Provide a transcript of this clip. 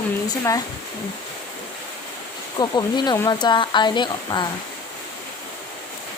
นี้ใช่ไหม กดปุ่มที่หนึ่งมันจะอะไรเด้งออกมา